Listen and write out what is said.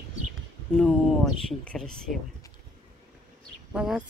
Ну, очень красиво. Молодцы.